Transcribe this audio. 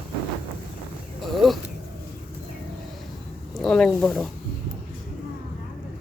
অনেক বড়।